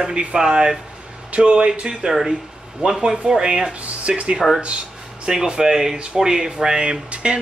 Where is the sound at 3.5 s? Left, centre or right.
Right.